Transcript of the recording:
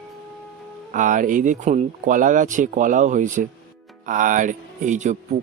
আর এই দেখুন কলা গাছে কলাও হয়েছে। আর এই যে।